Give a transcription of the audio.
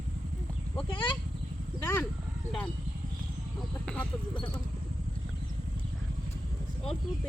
ওকে, ডান ডান। অল্প।